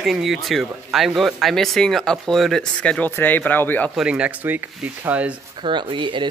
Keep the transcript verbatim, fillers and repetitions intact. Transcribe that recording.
YouTube. I'm go. I'm missing upload schedule today, but I will be uploading next week because currently it is.